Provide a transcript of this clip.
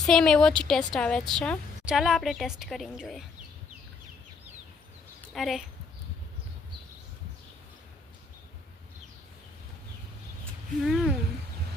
Same એવો જ test આવે છે. ચાલો, આપણે ટેસ્ટ કરીને જોઈએ. અરે.